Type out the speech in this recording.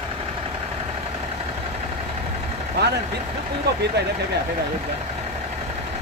ฝานั่นปิด คือบ่ปิดไว้นะ แผ่ๆ แผ่ๆ อยู่นะ